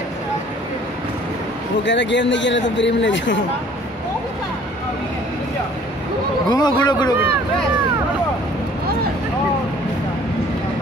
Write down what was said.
वो कह रहा गेम नहीं खेले तो फ्री में ले जाओ। घूमो घूमो घूमो।